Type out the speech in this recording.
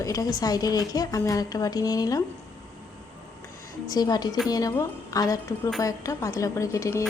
এটাকে সাইডে রেখে আমি আরেকটা বাটি নিয়ে নিলাম। সেই বাটিতে নিয়ে নেব আদার টুকরো কয়েকটা পাতলা করে কেটে নিয়ে।